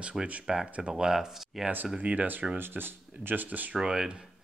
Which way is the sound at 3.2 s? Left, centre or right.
Right.